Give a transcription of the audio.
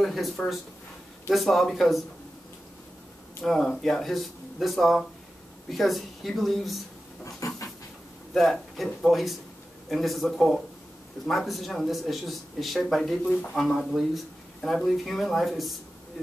His first, this law because, this law because he believes that, well, he's, and this is a quote, is my position on this issue is shaped by deeply on my beliefs, and I believe human life is